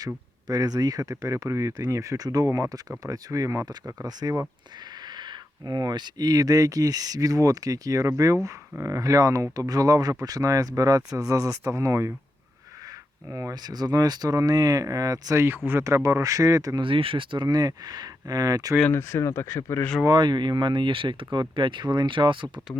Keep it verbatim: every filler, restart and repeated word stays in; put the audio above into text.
Перезаїхати, перепровірити. Ні, все чудово, маточка працює, маточка красива. Ось. І деякі відводки, які я робив, е, глянув, то бджола вже починає збиратися за заставною. Ось. З одної сторони, е, це їх вже треба розширити, але з іншої сторони, е, чого я не сильно так ще переживаю, і в мене є ще як така от п'ять хвилин часу, тому.